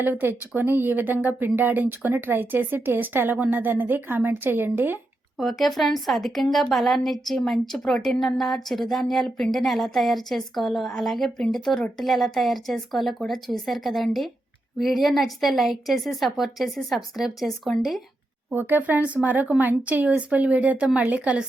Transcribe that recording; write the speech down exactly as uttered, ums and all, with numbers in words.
తెచ్చుకొని ఈ విధంగా పిండి ఆడించుకొని ట్రై చేసి టేస్ట్ ఎలాగున్నదనేది కామెంట్ చేయండి. ఓకే ఫ్రెండ్స్, అధికంగా బలాన్ని ఇచ్చి మంచి ప్రోటీన్ ఉన్న చిరుధాన్యాల పిండిని ఎలా తయారు చేసుకోవాలో, అలాగే పిండితో రొట్టెలు ఎలా తయారు చేసుకోవాలో కూడా చూశారు కదండి. వీడియో నచ్చితే లైక్ చేసి, సపోర్ట్ చేసి, సబ్స్క్రైబ్ చేసుకోండి. ఓకే ఫ్రెండ్స్, మరొక మంచి యూస్ఫుల్ వీడియోతో మళ్ళీ కలుస్తాను.